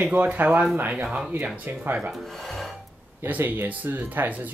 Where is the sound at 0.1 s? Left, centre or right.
Right.